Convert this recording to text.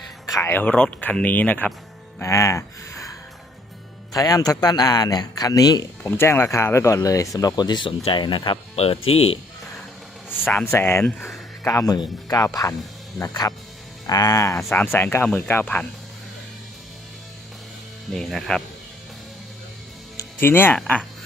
ขายรถคันนี้นะครับTriumph Thruxton R เนี่ย คันนี้ผมแจ้งราคาไว้ก่อนเลยสำหรับคนที่สนใจนะครับ เปิดที่ 399,000 นะครับ 399,000 นี่นะครับ ทีเนี้ยอ่ะ